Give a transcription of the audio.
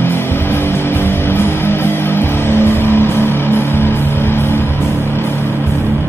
(no speech)